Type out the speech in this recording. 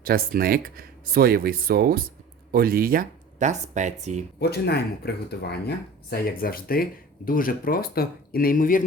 Часник, соєвий соус, олія та спеції. Починаємо приготування. Все як завжди, дуже просто і неймовірно.